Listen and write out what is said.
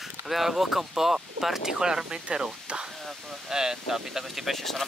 Aveva la bocca un po' particolarmente rotta. Capita, questi pesci sono.